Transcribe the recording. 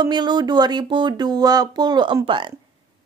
Pemilu 2024.